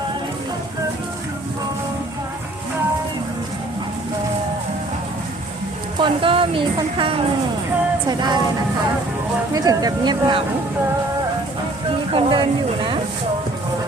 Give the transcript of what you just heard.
คนก็มีค่อนข้าง ใช้ได้เลยนะคะ ไม่ถึงกับเงียบเหงา มีคนเดินอยู่นะ